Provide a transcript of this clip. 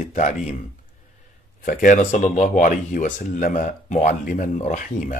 التعليم، فكان صلى الله عليه وسلم معلما رحيما.